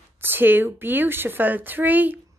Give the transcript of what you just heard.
2, beautiful. 3,